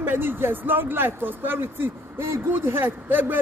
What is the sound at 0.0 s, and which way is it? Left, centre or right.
Speech, right.